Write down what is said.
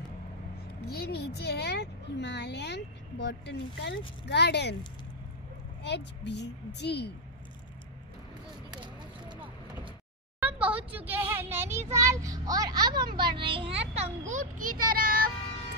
ये नीचे है Himalayan botanical garden HBG। हम पहुंच चुके हैं नैनीताल और अब हम बढ़ रहे हैं पंगोट की तरफ।